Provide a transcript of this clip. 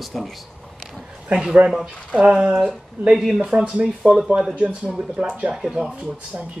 Standards. Thank you very much. Lady in the front of me, followed by the gentleman with the black jacket afterwards. Thank you.